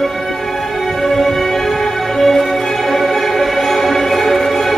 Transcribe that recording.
(no speech)